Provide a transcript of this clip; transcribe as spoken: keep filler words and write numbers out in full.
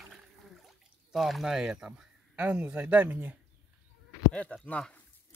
Там на этом. А ну зайдай мені. Этот, на.